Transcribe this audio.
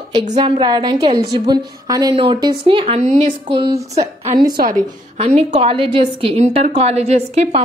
Exam రాయడానికి eligible అనే నోటీస్ని అన్ని స్కూల్స్, అన్ని కాలేజెస్కి, ఇంటర్ కాలేజెస్కి.